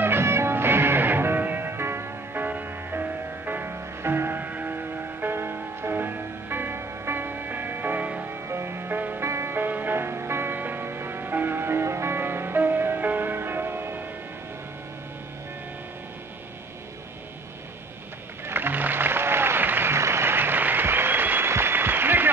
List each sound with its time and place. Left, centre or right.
0.0 s music: right
8.3 s music: right
9.2 s music: right
18.5 s music: right